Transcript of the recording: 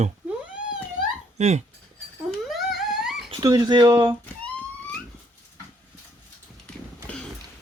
예. 엄마. 출동해주세요.